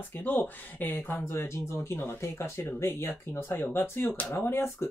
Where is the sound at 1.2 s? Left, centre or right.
Left.